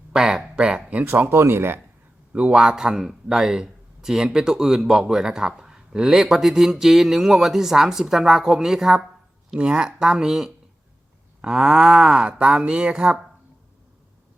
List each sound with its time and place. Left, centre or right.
0.1 s a sound: centre
1.0 s speech: right
1.3 s speech: right
2.3 s a man's voice: centre